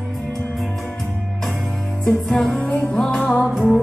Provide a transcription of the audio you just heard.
จะทำให้พ่อภู